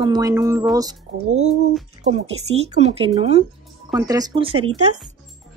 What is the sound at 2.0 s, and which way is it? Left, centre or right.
Speech, right.